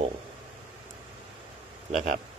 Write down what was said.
ง นะครับ